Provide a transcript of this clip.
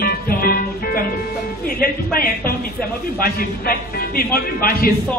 Gan mo dúpẹ́, mo dúpẹ́, mi ì lè dúpẹ́ yẹn tán. Mi tẹ̀ mọ́ bí n bá ṣe dúpẹ́, mi mọ́ bí n bá ṣe sọ.